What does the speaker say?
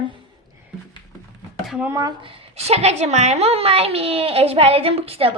Tamam al. Şakacı maymun maymi. Ezberledim bu kitabı.